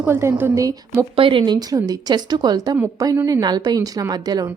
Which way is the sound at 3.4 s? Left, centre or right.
Right.